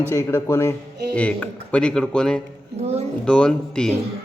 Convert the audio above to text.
इकडं कोण आहे? एक. पलीकडं कोण आहे? 2, 3.